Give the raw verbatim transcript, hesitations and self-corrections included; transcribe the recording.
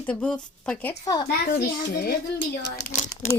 Bu paket farklı bir Ben suyu şey. hazırladım bile orada.